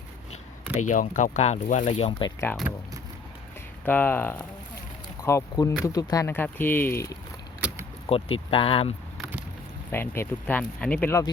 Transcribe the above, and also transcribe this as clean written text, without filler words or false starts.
ระยอง 99 หรือว่าระยอง 89 ครับผม ก็ ขอบคุณทุกๆท่านนะครับที่ กดติดตาม แฟนเพจทุกท่าน อันนี้เป็นรอบที่